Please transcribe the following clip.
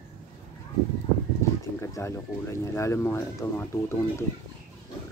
Tingkad lalo kulay niya. Lalo mga ito, mga tutong to.